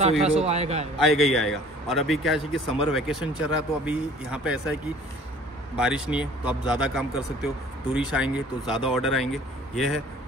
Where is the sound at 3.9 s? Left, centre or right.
Centre.